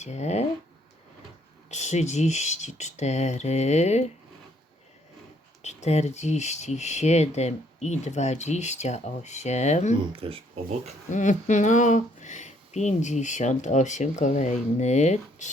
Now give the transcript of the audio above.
34, 47 i 28. Też obok. No, 58 kolejny.